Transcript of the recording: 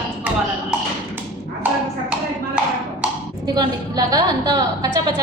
దంచుకోవాలన్నమాట. ఇదిగోండి, ఇలాగా అంతా కచ్చాపచ్చా.